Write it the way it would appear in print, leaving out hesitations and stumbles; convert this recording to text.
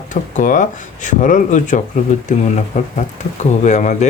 পার্থক্য, সরল ও চক্রবৃদ্ধি মুনাফার পার্থক্য হবে আমাদের।